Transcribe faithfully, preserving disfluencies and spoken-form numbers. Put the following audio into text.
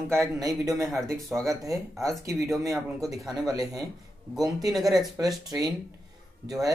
का एक नई वीडियो में हार्दिक स्वागत है। आज की वीडियो में आप उनको दिखाने वाले हैं गोमती नगर एक्सप्रेस ट्रेन जो है।